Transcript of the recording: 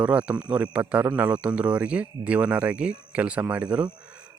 1926 41ರವರೆಗೆ ದಿವಾನರಾಗಿ ಕೆಲಸ ಮಾಡಿದರು.